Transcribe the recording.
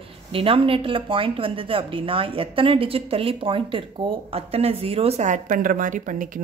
டினாமினேட்டரில் பாயிண்ட் வந்தது அப்படின்னா எத்தனை டிஜிட் தள்ளி பாயிண்ட் இருக்கோ அத்தனை ஜீரோஸ் ஆட் பண்ணுற மாதிரி பண்ணிக்கணும்.